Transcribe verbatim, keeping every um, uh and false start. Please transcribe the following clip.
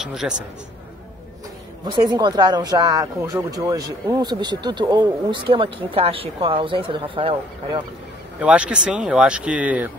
No G seis. Vocês encontraram já com o jogo de hoje um substituto ou um esquema que encaixe com a ausência do Rafael Carioca? Eu acho que sim, eu acho que